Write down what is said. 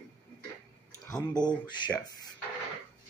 Humble Chef.